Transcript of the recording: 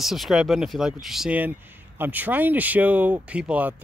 Subscribe button if you like what you're seeing. I'm trying to show people out